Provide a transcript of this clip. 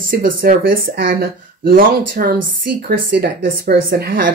Civil service and long-term secrecy that this person had.